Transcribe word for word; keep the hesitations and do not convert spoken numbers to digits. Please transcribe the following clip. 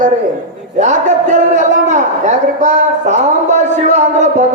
ಯಾಕಂತ ಕೇಳಿದ್ರೆ ಎಲ್ಲಣ್ಣ? ಯಾಕ್ರಿಪ್ಪ? ಸಾಂಬ ಶಿವ ಅಂದ್ರ.